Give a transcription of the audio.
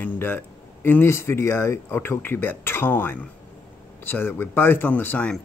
And in this video, I'll talk to you about time so that we're both on the same